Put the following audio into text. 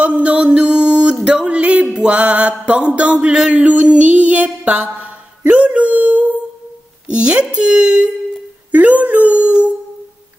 Promenons-nous dans les bois pendant que le loup n'y est pas. Loulou, y es-tu? Loulou.